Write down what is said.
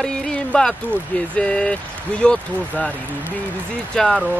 Ririmba tugeze iyo tuzaririmba icyaro.